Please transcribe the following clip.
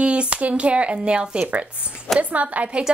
Skincare and nail favorites. This month I picked